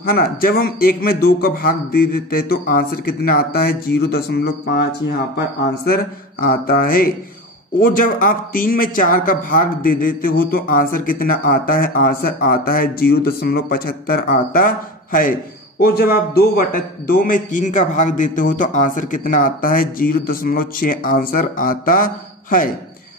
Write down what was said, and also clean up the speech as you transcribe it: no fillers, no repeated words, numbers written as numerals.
है ना। जब हम 1 में 2 का भाग दे देते हैं तो आंसर कितना आता है, 0.5 यहाँ पर आंसर आता है। और जब आप 3 में 4 का भाग दे देते हो तो आंसर कितना आता है, आंसर आता है 0.75 आता है। और जब आप 2 में 3 का भाग देते हो तो आंसर कितना आता है, 0.6 आंसर आता है।